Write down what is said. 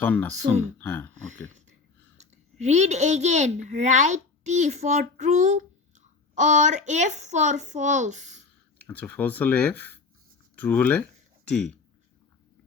সন না, সুন। হ্যাঁ, ওকে। Read again. Write T for true or F for false. আচ্ছা, false হলে এফ, ট্রু হলে টি।